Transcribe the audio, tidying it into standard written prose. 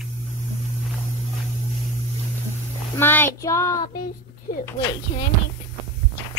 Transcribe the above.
My job is to... Wait, can I make...